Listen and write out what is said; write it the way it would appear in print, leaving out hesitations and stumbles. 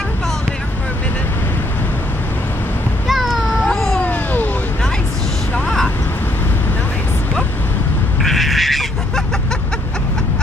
Ball there for a minute. Go! Oh, nice shot. Nice. Whoop.